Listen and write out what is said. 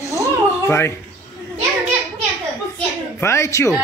Vai. Tenta, tenta, tenta, tenta. Vai, tio.